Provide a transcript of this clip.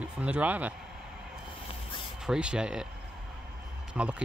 From the driver. Appreciate it. It's my lucky.